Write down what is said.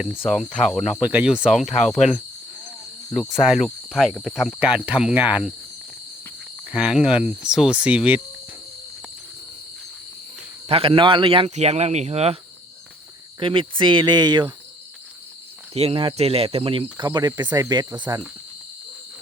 เป็นสองเฒ่าเนาะ เพิ่นก็อยู่สองเฒ่าเพิ่น ลูกชายลูกใภ้ก็ไปทำการทำงาน หาเงินสู้ชีวิต พากันนอนหรือยังเถียงหลังนี่เหรอ คือมิดซีรีอยู่ เถียงนาเจแหละ แต่มื้อนี้เขาบ่ได้ไปใส่เบ็ดว่าซั่น